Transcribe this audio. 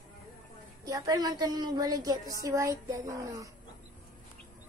Giapil man to nimo baligya to si White, daddy, no.